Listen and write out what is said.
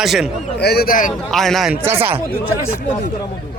আসেন। এই যে দেখেন। আইন আইন চাচা।